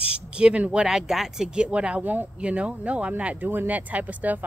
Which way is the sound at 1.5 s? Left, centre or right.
Centre.